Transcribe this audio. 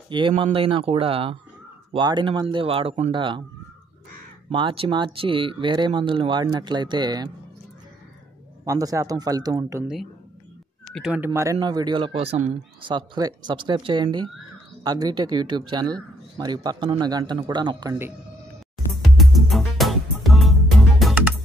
ఏ మందైనా కూడా వాడిన మందే వాడకుండా మార్చి మార్చి వేరే మందుల్ని వాడినట్లయితే 100% ఫలితం ఉంటుంది. ఇటువంటి మరెన్నో వీడియోల కోసం సబ్స్క్రైబ్ చేయండి agritech YouTube channel మరియు పక్కనున్న గంటను కూడా నొక్కండి.